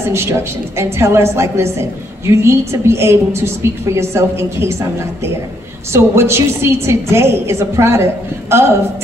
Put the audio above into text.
Instructions and tell us, like, listen, you need to be able to speak for yourself in case I'm not there. So what you see today is a product of